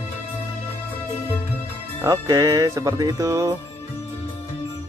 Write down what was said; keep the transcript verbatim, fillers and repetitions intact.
Oke, seperti itu.